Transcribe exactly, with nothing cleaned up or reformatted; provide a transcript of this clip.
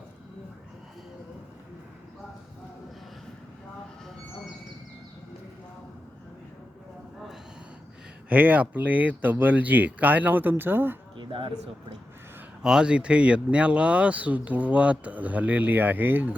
हे आपले तबलजी. काय नाव तुमचं? केदार चोपडे. आज इथे यज्ञाला सुरुवात झालेली आहे.